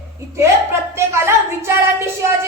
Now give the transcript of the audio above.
इथे प्रत्येकाला विचारांनी शिवाजी.